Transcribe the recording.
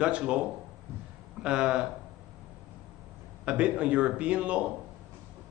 Dutch law, a bit on European law.